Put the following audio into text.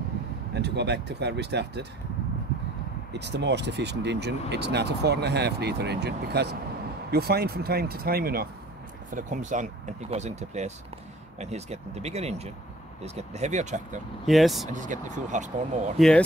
And to go back to where we started, it's the most efficient engine. It's not a 4.5 litre engine, because you find from time to time, you know, a fella comes on and he goes into place and he's getting the bigger engine, he's getting the heavier tractor. Yes. And he's getting a few horsepower more. Yes.